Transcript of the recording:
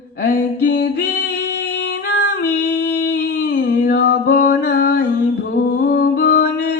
একদিন আমি রব নাই ভুবনে।